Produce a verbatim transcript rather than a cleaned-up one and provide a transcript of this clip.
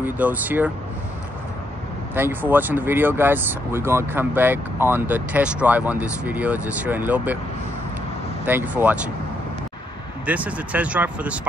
Those here. Thank you for watching the video, guys. We're gonna come back on the test drive on this video just here in a little bit. Thank you for watching. This is the test drive for the